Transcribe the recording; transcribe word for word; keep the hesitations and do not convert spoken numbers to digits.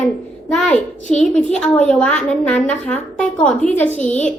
ได้ชี้ไปที่อวัยวะนั้นๆนะคะ แต่ก่อนที่จะชี้